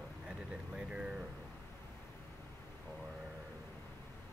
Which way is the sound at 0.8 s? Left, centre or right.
Centre.